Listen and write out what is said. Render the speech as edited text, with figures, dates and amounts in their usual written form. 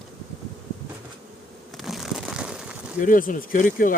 Görüyorsunuz körük yok.